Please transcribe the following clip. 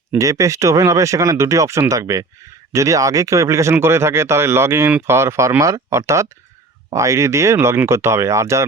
যে পেজটি ওপেন হবে, সেখানে দুটি অপশন থাকবে। যদি আগে কেউ অ্যাপ্লিকেশন করে থাকে, তাহলে log in for farmer, অর্থাৎ আইডি দিয়ে লগ ইন করতে হবে। আর যারা